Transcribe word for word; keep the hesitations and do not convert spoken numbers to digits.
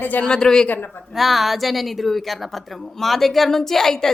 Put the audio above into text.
జన్మ ధృవీకరణ పత్రం. ఆ, జనని ధృవీకరణ పత్రము మా దగ్గర నుంచే అవుతుంది.